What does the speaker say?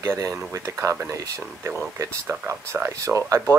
Get in with the combination. They won't get stuck outside. So I bought